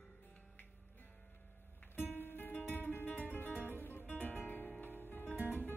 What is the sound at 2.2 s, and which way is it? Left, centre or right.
Music, left.